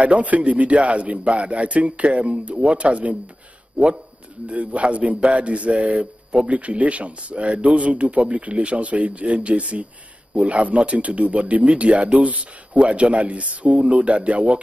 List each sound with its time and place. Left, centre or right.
0.0 s a man's voice: right